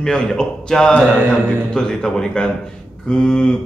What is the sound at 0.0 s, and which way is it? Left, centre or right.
A man's voice, centre.